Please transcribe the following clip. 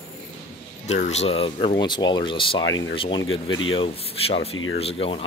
There's every once in a while there's a sighting. There's one good video shot a few years ago in